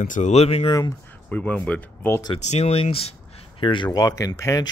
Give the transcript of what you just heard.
Into the living room, we went with vaulted ceilings. Here's your walk-in pantry.